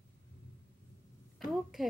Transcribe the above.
Okay.